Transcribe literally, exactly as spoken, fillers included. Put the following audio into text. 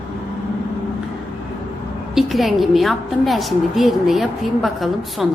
İlk rengimi yaptım. Ben şimdi diğerini de yapayım bakalım son.